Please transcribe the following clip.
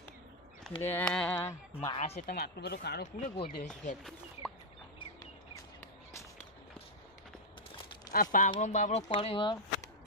લે, મારા છે તમે આટલું બધું ખાણું કોને ગોદ્યો છે? આ પાવડો બાવડો પડ્યો હો.